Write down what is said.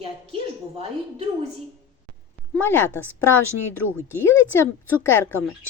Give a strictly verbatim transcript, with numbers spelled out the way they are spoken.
Які ж бувають друзі? Малята, справжній друг ділиться цукерками.